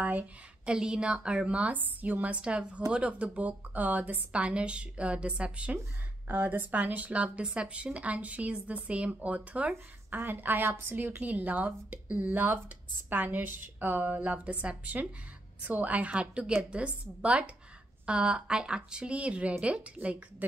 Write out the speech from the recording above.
By Elena Armas. You must have heard of the book, The Spanish Deception, The Spanish Love Deception, and she is the same author. And I absolutely loved, loved Spanish Love Deception. So I had to get this, but I actually read it, like the